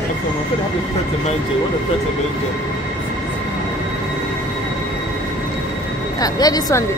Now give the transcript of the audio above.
I have a Pret A Manger. What a Pret A Manger? Yeah, this one.